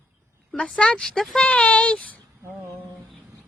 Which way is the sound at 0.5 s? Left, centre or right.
Centre.